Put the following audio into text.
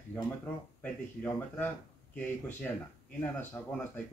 Χιλιόμετρο, 5 χιλιόμετρα και 21. Είναι ένας αγώνας τα